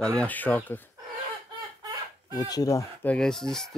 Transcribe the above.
Galinha choca. Vou tirar, pegar esses.